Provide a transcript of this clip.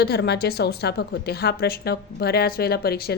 धर्माचे संस्थापक होते. हा प्रश्न बऱ्याच वेळेला परीक्षेला.